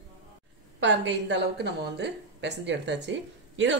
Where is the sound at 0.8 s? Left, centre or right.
Right.